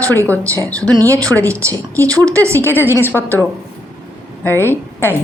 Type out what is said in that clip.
ছুড়ি করছে, শুধু নিয়ে ছুড়ে দিচ্ছে। কি ছুটতে শিখেছে জিনিসপত্র। এই এই।